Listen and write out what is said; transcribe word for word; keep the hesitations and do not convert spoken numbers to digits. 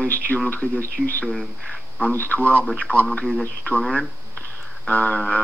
Si tu veux montrer des astuces euh, en histoire, bah, tu pourras montrer des astuces toi-même. Euh,